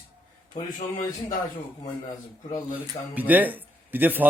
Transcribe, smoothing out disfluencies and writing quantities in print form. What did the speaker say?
Polis olman için daha çok okuman lazım. Kuralları, kanunları. Bir de.